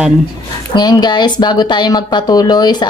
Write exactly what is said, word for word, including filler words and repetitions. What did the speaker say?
Ngayon guys, bago tayo magpatuloy sa